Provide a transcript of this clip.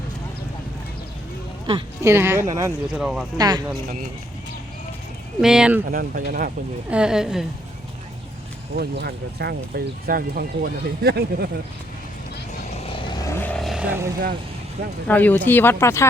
อ่ะนี่นะคะ เพิ่นอันนั้นอยู่ที่เราว่าคือ จ้ะ เห็นอันนั้น แมน อันนั้นพญานาคเพิ่นอยู่ เออเออเออ โอ้ยอยู่หันก็สร้างไปสร้างอยู่พังโคนอะไรสร้างสร้างไม่สร้างสร้างไป เราอยู่ที่วัดพระธา